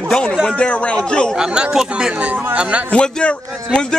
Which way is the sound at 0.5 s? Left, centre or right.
Left.